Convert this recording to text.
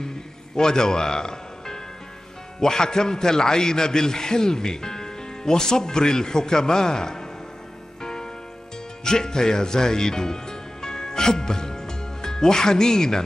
ودواء، وحكمت العين بالحلم وصبر الحكماء. جئت يا زايد حبا وحنينا.